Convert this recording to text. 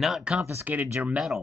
Not confiscated your medal.